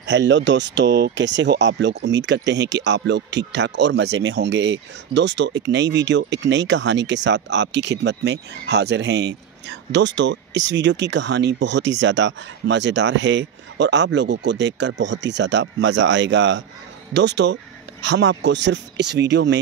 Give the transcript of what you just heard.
Hello दोस्तों, कैसे हो आप लोग। उम्मीद करते हैं कि आप लोग ठीक ठाक और मज़े में होंगे। दोस्तों, एक नई वीडियो एक नई कहानी के साथ आपकी खिदमत में हाज़िर हैं। दोस्तों, इस वीडियो की कहानी बहुत ही ज़्यादा मज़ेदार है और आप लोगों को देखकर बहुत ही ज़्यादा मज़ा आएगा। दोस्तों, हम आपको सिर्फ इस वीडियो में।